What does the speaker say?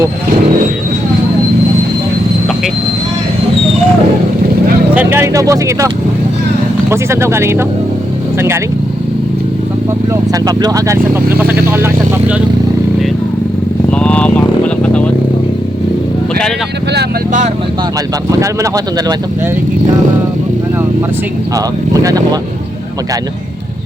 Laki. Saan galing daw, bossing, ito? Bossing, saan daw galing ito? Saan galing? San Pablo. San Pablo. Ah, galing San Pablo. Basta ganito kalaki San Pablo, ano? Ayun. Mga makakulang katawan. Magkano na? Ano pala, Malvar, Malvar. Malvar. Magkano mo nakuha itong dalawa ito? Dahil kika, ano, Marsing. Oo. Magkano nakuha? Magkano?